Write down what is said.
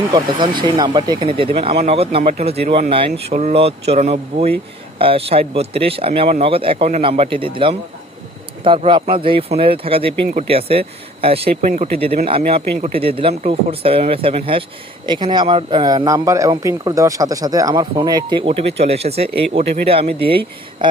করতে চান সেই নাম্বারটি এখানে দিয়ে দেবেন। আমার নগদ নাম্বারটি হলো 01916946032। আমি আমার নগদ অ্যাকাউন্টের নাম্বারটি দিয়ে দিলাম। তারপর আপনার যেই ফোনে থাকা যে পিনকোডটি আছে সেই পিনকোডটি দিয়ে দেবেন। আমি আমার পিনকোডটি দিয়ে দিলাম 2477#। এখানে আমার নাম্বার এবং পিনকোড দেওয়ার সাথে সাথে আমার ফোনে একটি ওটিপি চলে এসেছে। এই ওটিপিটা আমি দিয়েই